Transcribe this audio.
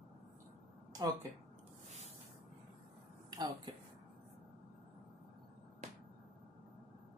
Okay.